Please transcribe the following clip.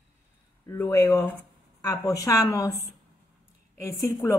Luego apoyamos el círculo.